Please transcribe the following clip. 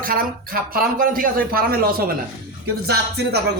Farm করেন ঠিক আছে, ওই ফার্মে লস হবে না, কিন্তু যাচ্ছি না তারপর।